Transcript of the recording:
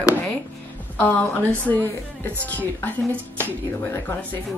Way. Honestly, it's cute. I think it's cute either way. Like honestly, if you